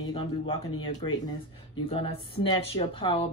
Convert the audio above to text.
You're going to be walking in your greatness. You're going to snatch your power.